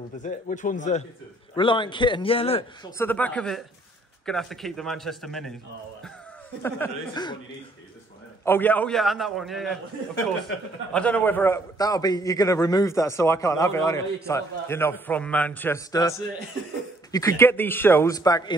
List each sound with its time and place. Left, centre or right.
0.2 s a man's voice: left
3.0 s a man's voice: centre
6.6 s a man's voice: centre
8.5 s a man's voice: centre